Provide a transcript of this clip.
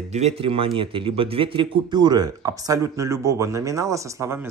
2-3 монеты, либо 2-3 купюры абсолютно любого номинала со словами.